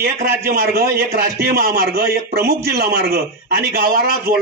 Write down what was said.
एक राज्यमार्ग, एक राष्ट्रीय महामार्ग, एक प्रमुख जिल्हा मार्ग आणि गावाला जोड.